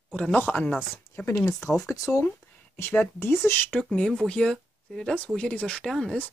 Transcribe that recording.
Oder noch anders. Ich habe mir den jetzt draufgezogen. Ich werde dieses Stück nehmen, wo hier, seht ihr das, wo hier dieser Stern ist.